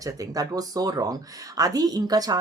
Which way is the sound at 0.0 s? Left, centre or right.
Right.